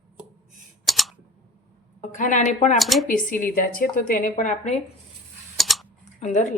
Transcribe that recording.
મખાનાને પણ આપણે પીસી લીધા છે, તો તેને પણ આપણે અંદર.